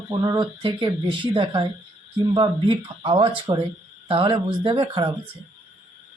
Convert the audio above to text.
15-র থেকে বেশি দেখায় কিংবা বিপ আওয়াজ করে, তাহলে বুঝতে হবে খারাপ আছে।